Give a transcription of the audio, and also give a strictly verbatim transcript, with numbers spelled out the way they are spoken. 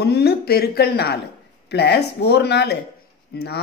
ஒன்று பெருக்கல் நாலு ப்ளஸ் ஒரு நாலு.